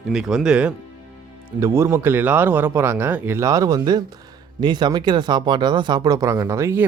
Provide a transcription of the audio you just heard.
இன்றைக்கி வந்து இந்த ஊர் மக்கள் எல்லாரும் வரப்போகிறாங்க. எல்லாரும் வந்து நீ சமைக்கிற சாப்பாட்டை தான் சாப்பிட போகிறாங்க. நிறைய